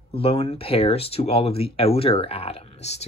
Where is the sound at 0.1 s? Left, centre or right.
Left.